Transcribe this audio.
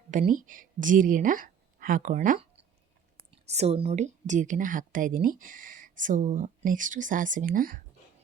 ಬನ್ನಿ, ಜೀರಿಗೆನ ಹಾಕೋಣ. ಸೊ ನೋಡಿ, ಜೀರಿಗೆನ ಹಾಕ್ತಾಯಿದ್ದೀನಿ. So next ಸಾಸಿವೆನ.